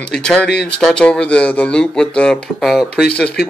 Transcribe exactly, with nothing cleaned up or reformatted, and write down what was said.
Eternity starts over the, the loop with the uh, priestess. People.